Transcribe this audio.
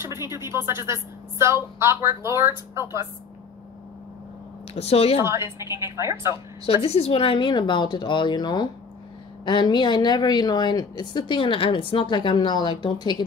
Between two people such as this so awkward. Lord help us. So yeah. Salah is making a fire. So this is what I mean about it all, you know. And me, I never, you know, and it's the thing, and it's not like I'm now like, don't take it.